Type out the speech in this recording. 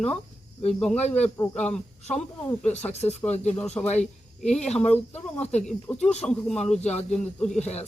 ওই বঙ্গাই প্রোগ্রাম সম্পূর্ণরূপে সাকসেস করার জন্য সবাই এই আমার উত্তরবঙ্গ থেকে প্রচুর সংখ্যক মানুষ যাওয়ার জন্য তৈরি হয়ে আছে।